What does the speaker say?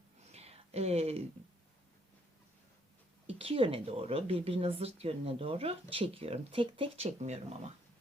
İki yöne doğru, birbirine zıt yönüne doğru çekiyorum. Tek tek çekmiyorum ama.